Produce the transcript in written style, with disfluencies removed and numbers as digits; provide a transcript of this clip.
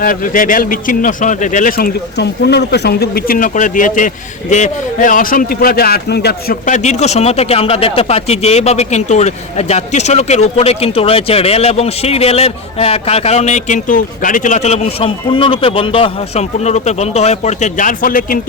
Rail বিচ্ছিন্ন, রেলের সংযোগ সম্পূর্ণরূপে সংযোগ বিচ্ছিন্ন করে দিয়েছে যে অসম ত্রিপুরা যে ৮ নং জাতীয় সড়ক। প্রায় দীর্ঘ সময় থেকে আমরা দেখতে পাচ্ছি যে এইভাবে কিন্তু জাতীয় সড়কের উপরে কিন্তু রয়েছে রেল এবং সেই রেলের কারণে কিন্তু গাড়ি চলাচল এবং সম্পূর্ণরূপে বন্ধ হয়ে পড়েছে, যার ফলে কিন্তু।